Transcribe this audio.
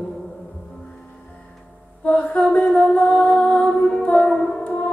Bájame la lámpara un